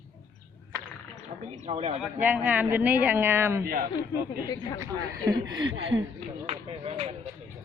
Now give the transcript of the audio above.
ยางงามอยู่นี่ ยางงาม